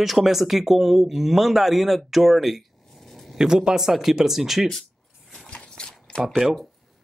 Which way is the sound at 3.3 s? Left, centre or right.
Centre.